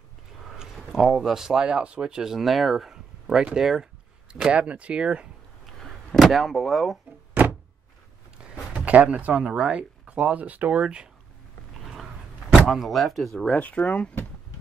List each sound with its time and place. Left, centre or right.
0.5 s speech: centre
5.8 s a sound: centre
8.4 s speech: centre
12.6 s speech: centre
13.6 s speech: left